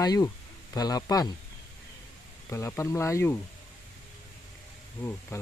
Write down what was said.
Melayu, balapan. Balapan Melayu. Oh,